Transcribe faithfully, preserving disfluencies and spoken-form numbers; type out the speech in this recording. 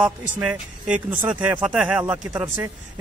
इसमें एक नुसरत है, फ़तह है अल्लाह की तरफ से।